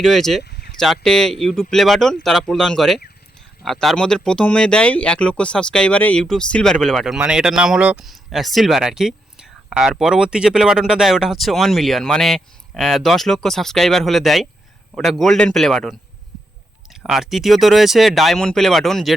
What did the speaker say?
রয়েছে চারটে YouTube play button তারা প্রদান করে। আর তার মধ্যে প্রথমে দেয় 1 লক্ষ সাবস্ক্রাইবারে YouTube silver play button, মানে এটার নাম হলো সিলভার আর কি। আর পরবর্তী যে প্লে বাটনটা দেয় ওটা হচ্ছে 1 মিলিয়ন, মানে 10 লক্ষ সাবস্ক্রাইবার হলে দেয়, ওটা golden play button. আর তৃতীয়ত রয়েছে diamond play button.